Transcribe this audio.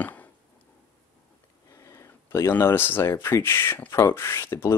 But you'll notice as I approach the blue